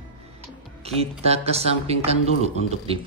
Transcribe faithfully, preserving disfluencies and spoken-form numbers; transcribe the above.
Kita kesampingkan dulu untuk di.